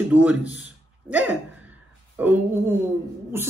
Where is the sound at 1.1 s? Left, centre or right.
Centre.